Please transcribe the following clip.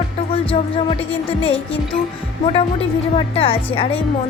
হট্টগোল জমজমাটি কিন্তু নেই, কিন্তু মোটামুটি ভিড়ভাট্টা আছে। আর এই।